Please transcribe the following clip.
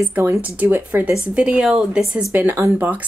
Is going to do it for this video. This has been Unbox.